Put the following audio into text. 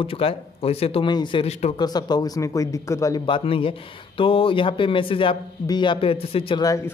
चुका है। वैसे तो मैं इसे रिस्टोर कर सकता हूँ, इसमें कोई दिक्कत वाली बात नहीं है। तो यहाँ पे मैसेज ऐप भी यहाँ पे अच्छे से चल रहा है।